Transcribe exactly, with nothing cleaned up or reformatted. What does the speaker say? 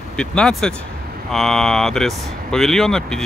пятнадцать, а адрес павильона пятьдесят.